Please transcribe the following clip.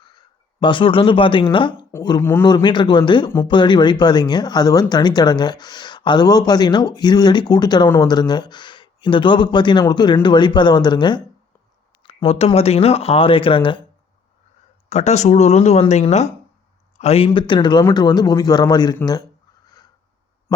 Bus ரூட்லேருந்து பார்த்தீங்கன்னா ஒரு 300 மீட்டருக்கு வந்து 30 அடி வழிப்பாதைங்க. அது வந்து தனித்தடங்க. அதுபோக பார்த்தீங்கன்னா 20 அடி கூட்டுத்தடம் ஒன்று வந்துடுங்க. இந்த தோப்புக்கு பார்த்தீங்கன்னா உங்களுக்கு 2 வழிப்பாதை வந்துடுங்க. மொத்தம் பார்த்தீங்கன்னா 6 ஏக்கராங்க. கரெக்டாக சூலூர்லேருந்து வந்தீங்கன்னா 52 கிலோமீட்டர் வந்து பூமிக்கு வர்ற மாதிரி இருக்குங்க.